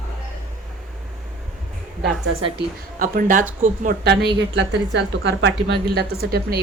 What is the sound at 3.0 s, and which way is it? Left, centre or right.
A woman's voice, right.